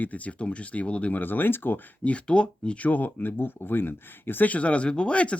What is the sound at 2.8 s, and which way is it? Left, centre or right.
Speech, left.